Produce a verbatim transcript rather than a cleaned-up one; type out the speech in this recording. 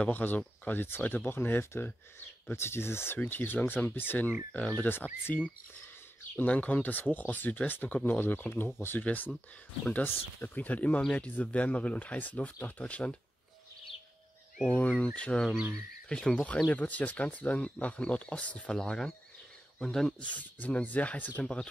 Woche, also quasi zweite Wochenhälfte, wird sich dieses Höhentief langsam ein bisschen, äh, wird das abziehen. Und dann kommt das Hoch aus Südwesten, kommt noch, also kommt ein Hoch aus Südwesten. Und das bringt halt immer mehr diese wärmere und heiße Luft nach Deutschland. Und ähm, Richtung Wochenende wird sich das Ganze dann nach Nordosten verlagern. Und dann ist, sind dann sehr heiße Temperaturen.